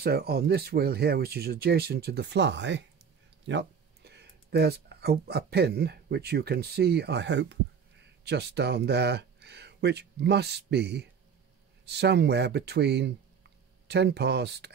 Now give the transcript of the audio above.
So on this wheel here, which is adjacent to the fly, yep, there's a pin, which you can see, I hope, just down there, which must be somewhere between 10 past.